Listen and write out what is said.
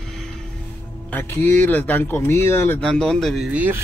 Aquí les dan comida, les dan donde vivir.